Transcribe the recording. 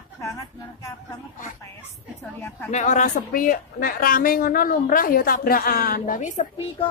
Banget ngono ki abang protes dijoli abang. Nek ora sepi, nek rame ngono lumrah ya tabrakan, tapi sepi kok.